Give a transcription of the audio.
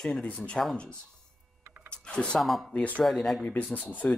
Opportunities and challenges. To sum up, the Australian agribusiness and food